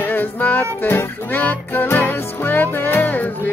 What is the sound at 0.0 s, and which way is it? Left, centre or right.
Music, left.